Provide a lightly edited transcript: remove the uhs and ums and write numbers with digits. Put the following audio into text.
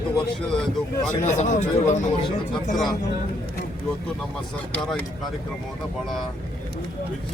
ವರ್ಷದ ಇದು ಕಾರ್ಯಕ್ರಮ 50 ವರ್ಷದ ನಂತರ ಇವತ್ತು ನಮ್ಮ ಸರ್ಕಾರ ಈ ಕಾರ್ಯಕ್ರಮವನ್ನು ಬಹಳ.